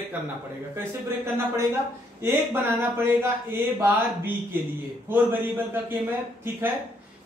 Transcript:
करना पड़ेगा। कैसे ब्रेक करना पड़ेगा? एक बनाना पड़ेगा ए बार बी के लिए 4 वेरिएबल का के मैप, ठीक है।